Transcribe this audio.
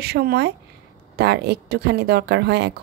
সময় তার একটুখানি দরকার হয়।